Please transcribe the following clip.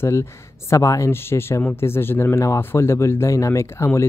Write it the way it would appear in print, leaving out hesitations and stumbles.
7 انش، شاشة ممتازة جدا من نوع foldable dynamic AMOLED.